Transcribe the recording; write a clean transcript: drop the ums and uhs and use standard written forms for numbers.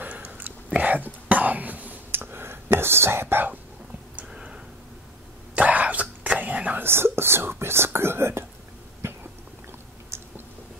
Yeah, um, this Sapa Toscana soup is good.